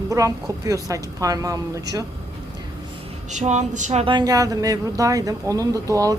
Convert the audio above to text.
Buram kopuyor sanki parmağımın ucu. Şu an dışarıdan geldim, Ebru'daydım. Onun da doğal